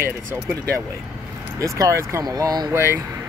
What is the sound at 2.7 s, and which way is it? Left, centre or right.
Speech, right.